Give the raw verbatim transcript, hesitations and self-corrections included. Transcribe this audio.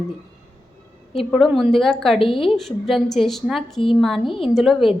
ఇప్పుడు ముందుగా కడిగి శుభ్రం చేసిన కీమాని ఇందులో వేద్దాం.